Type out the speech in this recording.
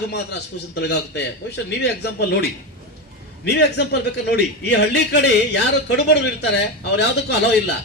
ಮಾತ್ರ ಅಸ್ಪೃಶ್ಯತೆ ತೊಲಗಾಗುತ್ತೆ. ಬಹುಶಃ ನೀವೇ ಎಕ್ಸಾಂಪಲ್ ನೋಡಿ, ನೀವೇ ಎಕ್ಸಾಂಪಲ್ ಬೇಕಾದ್ರೆ ನೋಡಿ. ಈ ಹಳ್ಳಿ ಕಡೆ ಯಾರು ಕಡುಬಡವರು ಇರ್ತಾರೆ, ಅವ್ರು ಯಾವ್ದಕ್ಕೂ ಅಲೋ ಇಲ್ಲ.